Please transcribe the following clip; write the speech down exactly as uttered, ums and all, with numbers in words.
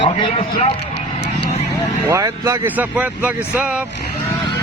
Okay, last lap. White flag is up, white flag is up.